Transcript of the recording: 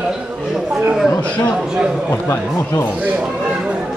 Rosso o sbaglio? Non so.